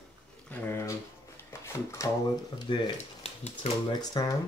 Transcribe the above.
And we call it a day. Until next time.